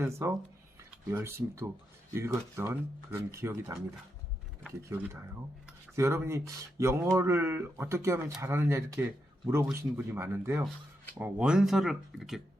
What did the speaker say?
열심히 또 읽었던 그런 기억이 납니다. 이렇게 기억이 나요. 그래서 여러분이 영어를 어떻게 하면 잘하느냐 이렇게 물어보시는 분이 많은데요. 원서를 이렇게